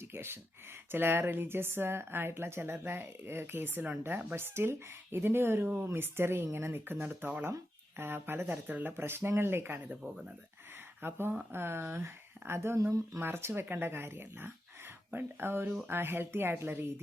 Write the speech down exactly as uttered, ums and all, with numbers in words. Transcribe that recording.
Education ചില religious ആയിട്ടുള്ള ചിലരുടെ കേസിലുണ്ട്. ബട്ട് സ്റ്റിൽ ഇതിന്റെ ഒരു മിസ്റ്ററി ഇങ്ങനെ നിൽക്കുന്നിടത്തോളം ആ, പലതരത്തിലുള്ള പ്രശ്നങ്ങളിലേക്കാണ് ഇത് പോകുന്നത്. അപ്പോൾ അതൊന്നും മറച്ചു വെക്കേണ്ട കാര്യമല്ല. ബട്ട് ഒരു ഹെൽത്തി ആയിട്ടുള്ള രീതി.